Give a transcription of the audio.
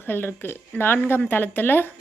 இருக்குது. நான்காம் தளத்தில்.